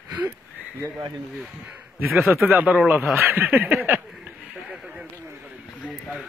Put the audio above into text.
जिसका सबसे ज्यादा रोला था।